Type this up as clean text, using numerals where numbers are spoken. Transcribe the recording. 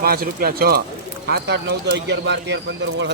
5 રૂપિયા, 6, 7, 8, 9, 10, 11, 12, 13, 15, 16.